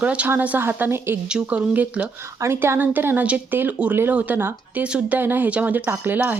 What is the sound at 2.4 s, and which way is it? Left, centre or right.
Speech, right.